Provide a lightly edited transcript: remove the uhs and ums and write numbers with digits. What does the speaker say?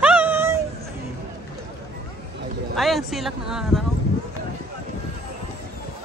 Hi! Ay, ang silak ng araw.